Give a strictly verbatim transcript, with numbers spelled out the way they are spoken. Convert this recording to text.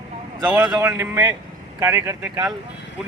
जवळजवळ निम्मे कार्यकर्ते काल पुणे.